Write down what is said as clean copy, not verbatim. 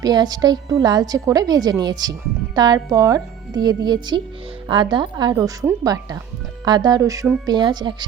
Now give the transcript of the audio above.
পেঁয়াজটা একটু লালচে করে ভেজে নিয়েছি। তারপর দিয়ে দিয়েছি আদা আর রসুন বাটা। আদা রসুন পেঁয়াজ একসাথে।